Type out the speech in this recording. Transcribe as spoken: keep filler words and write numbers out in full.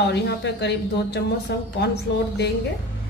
और यहाँ पे करीब दो चम्मच हम कॉर्नफ्लोर देंगे।